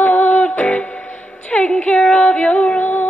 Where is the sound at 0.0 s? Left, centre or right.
Left.